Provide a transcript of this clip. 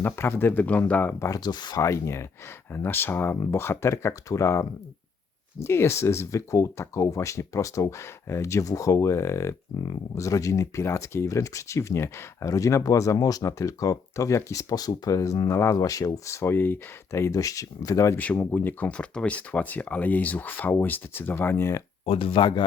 Naprawdę wygląda bardzo fajnie. Nasza bohaterka, która nie jest zwykłą taką właśnie prostą dziewuchą z rodziny pirackiej, wręcz przeciwnie. Rodzina była zamożna, tylko to, w jaki sposób znalazła się w swojej tej dość, wydawać by się mogło, niekomfortowej sytuacji, ale jej zuchwałość zdecydowanie, odwaga.